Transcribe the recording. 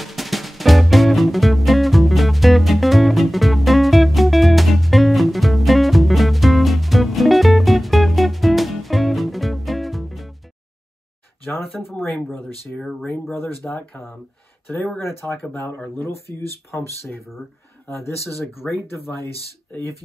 Jonathan from Rain Brothers here, rainbrothers.com. Today we're going to talk about our Littelfuse Pump Saver. This is a great device if